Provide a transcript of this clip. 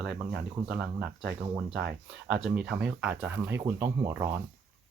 อะไรบางอย่างที่คุณกำลังหนักใจกังวลใจ อาจจะทำให้คุณต้องหัวร้อน